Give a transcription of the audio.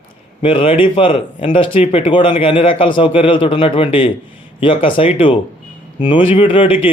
మీరు ready for industry పెట్టుకోవడానికి అన్ని రకాల సౌకర్యాలతో ఉన్నటువంటి ఈ యొక్క సైటు నూజివీడు రోడ్డుకి.